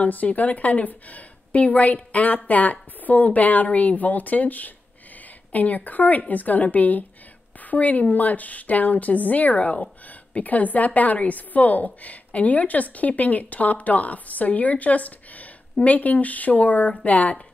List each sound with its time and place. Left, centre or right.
0.0 s a woman's voice: left